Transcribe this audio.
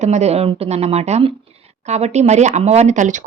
ఉంటుందన్నమాట. కాబట్టి మరి అమ్మవారిని తలుచుకో.